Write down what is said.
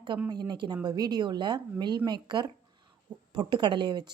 வணக்கம். இன்றைக்கி நம்ம வீடியோவில் மில் மேக்கர் பொட்டுக்கடலையை வச்சு.